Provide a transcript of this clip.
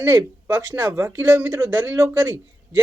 બંને પક્ષના વકીલોએ મિત્રો દલીલો કરી.